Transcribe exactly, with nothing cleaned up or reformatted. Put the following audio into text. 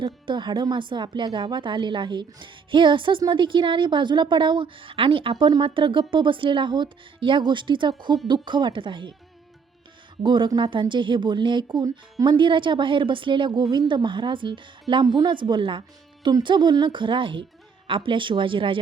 रक्त हाडमासं आपल्या गावात आलेलं आहे. हे असंच नदीकिनारी बाजूला पडावं आणि आपण मात्र गप्प बसलेलो आहोत, या गोष्टीचा खूप दुःख वाटत आहे. गोरखनाथांचे हे बोलणे ऐकून मंदिराच्या बाहेर बसलेल्या गोविंद महाराज लांबूनच बोलला, तुमचं बोलणं खरं आहे. आपल्या शिवाजीराजा.